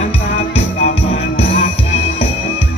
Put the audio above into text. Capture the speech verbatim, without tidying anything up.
Mantap kita menangkan.